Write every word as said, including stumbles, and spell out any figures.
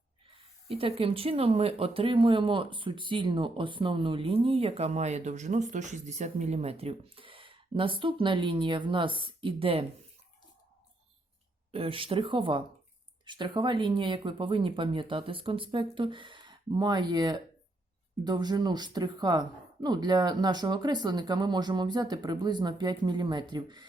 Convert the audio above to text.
І таким чином ми отримуємо суцільну основну лінію, яка має довжину сто шістдесят міліметрів. Наступна лінія в нас іде штрихова. Штрихова лінія, як ви повинні пам'ятати з конспекту, має довжину штриха, ну, для нашого кресленика ми можемо взяти приблизно п'ять міліметрів.